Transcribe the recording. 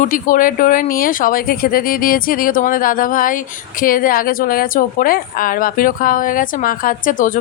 রুটি করে টোরে নিয়ে সবাইকে খেতে দিয়ে দিয়েছি। এদিকে তোমাদের দাদা ভাই খেয়ে দিয়ে আগে চলে গেছে ওপরে, আর বাপিরও খাওয়া হয়ে গেছে, মা খাচ্ছে, তোজো।